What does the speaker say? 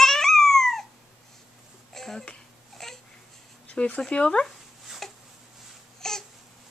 Okay. Should we flip you over?